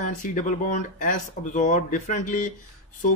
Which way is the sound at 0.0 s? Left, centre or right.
Left.